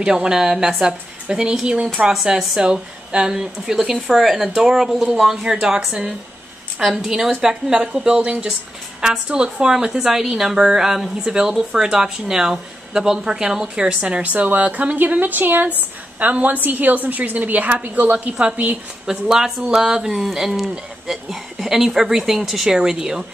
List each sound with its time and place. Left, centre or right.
0.0 s a woman's voice: centre
19.0 s a woman's voice: centre